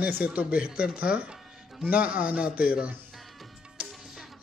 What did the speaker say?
से तो बेहतर था ना आना तेरा।